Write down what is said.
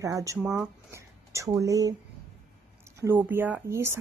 राजमा, छोले, लोबिया, ये सब।